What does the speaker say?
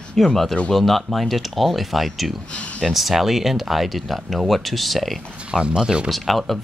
Your mother will not mind at all if I do." Then Sally and I did not know what to say. Our mother was out of